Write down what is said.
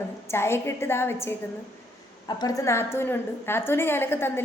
ചായയൊക്കെ ഇട്ട് ഇതാ വെച്ചേക്കുന്നു. അപ്പുറത്ത് നാത്തൂനുണ്ട്. നാത്തൂന് ഞാനൊക്കെ തന്നില്ല.